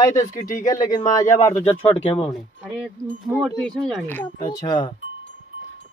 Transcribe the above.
तो इसकी ठीक है, लेकिन मैं आज बार तो जब छोड़ के होनी। अरे मोट पीछे जानी। अच्छा।